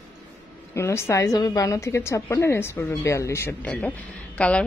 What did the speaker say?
এগুলোর সাইজ হবে 52 থেকে 56, রেঞ্জ পড়বে 4200 টাকা। কালার।